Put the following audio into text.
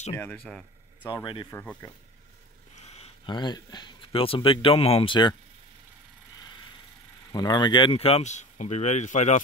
Yeah, it's all ready for hookup. All right, build some big dome homes here. When Armageddon comes, we'll be ready to fight off.